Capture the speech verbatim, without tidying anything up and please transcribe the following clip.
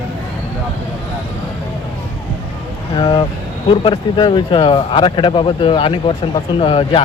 अ, पूर परिस्थिती आराखड्याबाबत अनेक वर्षांपासून अ, जे.